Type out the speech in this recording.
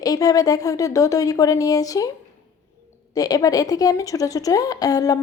এইভাবে দেখো একটা ডো তৈরি করে নিয়েছি। তো এবার এ থেকে আমি ছোটো ছোটো লম্বা।